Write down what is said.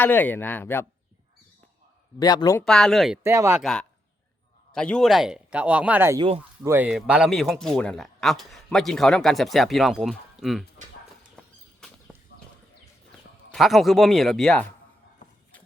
เลยนะ แบบหลงป่าเลย แต่ว่ากะอยู่ได้กะออกมาได้อยู่ด้วยบารมีของปู่นั่นแหละเอามากินข้าวนำกันแซ่บๆพี่น้องผม ผักเขาคือบ่มีเหรอเบียร์